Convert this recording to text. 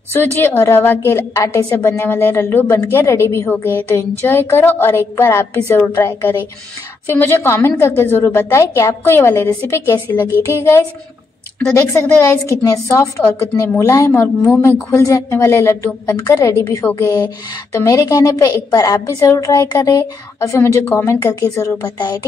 सूजी और रवा के आटे से बनने वाले लड्डू बनके रेडी भी हो गए। तो एंजॉय करो और एक बार आप भी ज़रूर ट्राई करें। फिर मुझे कमेंट करके ज़रूर बताएं कि आपको ये वाली रेसिपी कैसी लगी। ठीक है गाइस, तो देख सकते हैं गाइस कितने सॉफ्ट और कितने मुलायम और मुंह में घुल जाने वाले लड्डू बनकर रेडी भी हो गए हैं। तो मेरे कहने पे एक बार आप भी ज़रूर ट्राई करें और फिर मुझे कमेंट करके ज़रूर बताएं।